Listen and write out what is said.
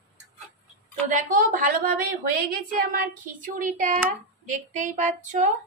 তো দেখো ভালোভাবেই হয়ে গেছে আমার খিচুড়িটা, দেখতেই পাচ্ছ।